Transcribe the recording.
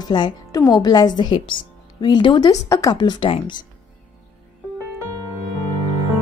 To mobilize the hips. We'll do this a couple of times.